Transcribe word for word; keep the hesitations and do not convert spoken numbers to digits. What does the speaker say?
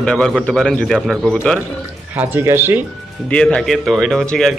ব্যবহার করতে পারেন যদি আপনার কবুতর হাঁচি কাশি দিয়ে থাকে। তো এটা হচ্ছে কি আর।